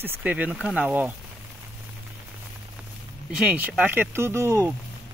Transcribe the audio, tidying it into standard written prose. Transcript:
Se inscrever no canal, ó. Gente, aqui é tudo.